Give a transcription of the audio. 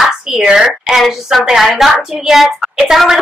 Last year, and it's just something I haven't gotten to yet. It sounded like a